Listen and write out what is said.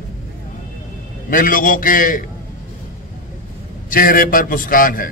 में लोगों के चेहरे पर मुस्कान है।